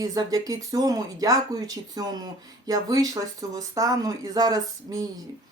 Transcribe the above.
І завдяки цьому, і дякуючи цьому, я вийшла з цього стану, і зараз мій.